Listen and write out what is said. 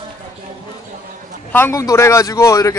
한국 노래 가지고 이렇게.